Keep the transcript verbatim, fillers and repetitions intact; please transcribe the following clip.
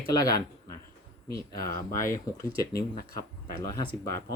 ก็แล้วกันนะมีดอ่าใบหกถึงเจ็ดนิ้วนะครับแปดร้อยห้าสิบ บาท